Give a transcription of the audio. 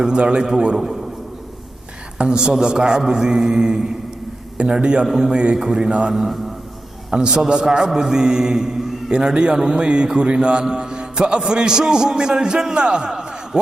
இருந்து அழைப்பு வரும். அன் ஸதக அப்தி, என் அடியான் உண்மையை கூறினான். அன் ஸதக அப்தி, என் அடியான் உண்மையை கூறினான். ஃபஅஃப்ரிஷூஹு மினல் ஜன்னah.